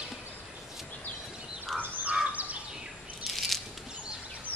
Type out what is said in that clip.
(no speech)